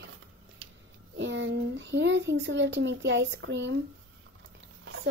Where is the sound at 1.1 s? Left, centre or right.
Right.